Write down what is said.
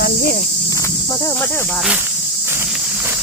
านแฮง มาเด้อ มาเด้อบาดนี้